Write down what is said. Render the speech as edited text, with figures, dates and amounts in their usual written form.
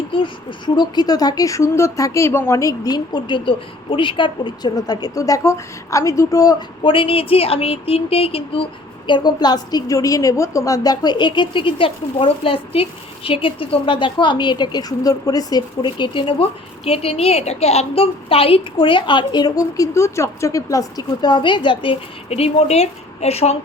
কিন্তু সুরক্ষিত থাকে, সুন্দর থাকে এবং অনেক দিন পর্যন্ত পরিষ্কার পরিচ্ছন্ন থাকে। তো দেখো আমি দুটো করে নিয়েছি, আমি তিনটেই কিন্তু এরকম প্লাস্টিক জড়িয়ে নেব। তোমার দেখো এক্ষেত্রে কিন্তু একটু বড় প্লাস্টিক, সেক্ষেত্রে তোমরা দেখো আমি এটাকে সুন্দর করে সেভ করে কেটে নেব। কেটে নিয়ে এটাকে একদম টাইট করে, আর এরকম কিন্তু চকচকে প্লাস্টিক হতে হবে যাতে রিমোটের।